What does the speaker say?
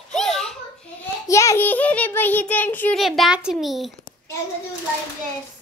Yeah, he hit it, but he didn't shoot it back to me. Yeah, because it was like this.